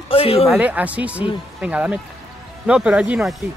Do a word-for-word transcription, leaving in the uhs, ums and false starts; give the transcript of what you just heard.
Sí, ¿vale? Así sí. Venga, dame. No, pero allí no, aquí.